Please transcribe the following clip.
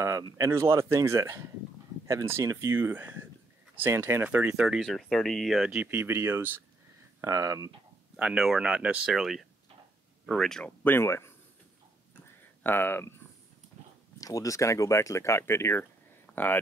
And there's a lot of things that, having seen a few Santana 3030s or 30 GP videos, I know are not necessarily original. But anyway, we'll just kind of go back to the cockpit here.